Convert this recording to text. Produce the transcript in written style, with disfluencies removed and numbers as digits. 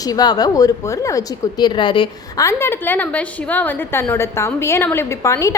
சிவாவை ஒரு பொருளை வச்சு குத்திடுறாரு. அந்த இடத்துல நம்ம சிவா வந்து தன்னோட தம்பியை நம்மளை இப்படி பண்ணிட்டான்.